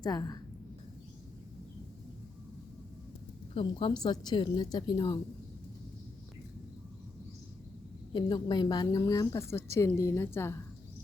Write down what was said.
จ้ะ เพิ่มความสดชื่นนะจ๊ะพี่น้อง เห็นดอกไม้บานงามๆก็สดชื่นดีนะจ๊ะ